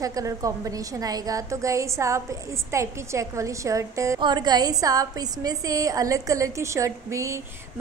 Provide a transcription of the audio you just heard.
Colour combination आएगा। तो guys आप इस टाइप की चेक वाली शर्ट और गाइस आप इसमें से अलग कलर की शर्ट भी